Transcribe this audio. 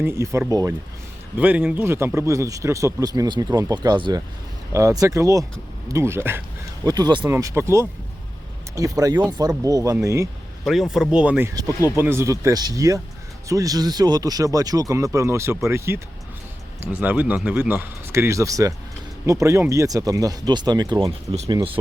І фарбовані. Двері не дуже, там приблизно до 400 плюс-мінус мікрон показує. Це крило дуже. Ось тут в основному шпакло і пройом фарбований. Пройом фарбований, шпакло понизу тут теж є. Судячи з усього, то що я бачу оком, напевно, ось перехід. Не знаю, видно, не видно, скоріш за все. Ну, пройом б'ється там до 100 мікрон, плюс-мінус.